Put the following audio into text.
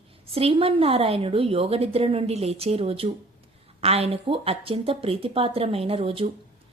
శ్రీమన్నారాయణుడు యోగనిద్ర నుండి లేచే రోజు. ఆయనకు అత్యంత ప్రీతిపాత్రమైన రోజు.